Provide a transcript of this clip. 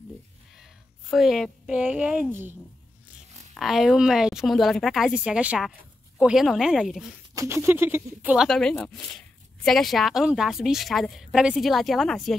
Foi pegadinho. Aí o médico mandou ela vir pra casa e se agachar. Correr não, né, Jair? Pular também não. Se agachar, andar, subir escada, pra ver se dilata e ela nasce. E a